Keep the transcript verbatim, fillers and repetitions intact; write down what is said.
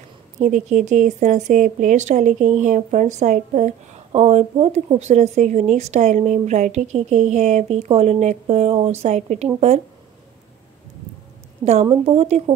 ये देखिए जी, इस तरह से प्लेट्स डाली गई हैं फ्रंट साइड पर और बहुत ही खूबसूरत से यूनिक स्टाइल में एम्ब्रॉयडरी की गई है we collar नेक पर और साइड फिटिंग पर। दामन बहुत ही खूब।